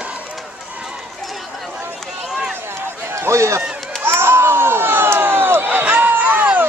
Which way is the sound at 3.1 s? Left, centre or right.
Right.